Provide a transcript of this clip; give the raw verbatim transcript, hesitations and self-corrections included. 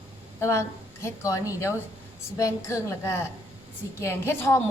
แต่ว่าเฮ็ดก่อนนี่เดี๋ยวสิแบ่งครึ่งแล้วก็สิแกงเฮ็ดห่อหมก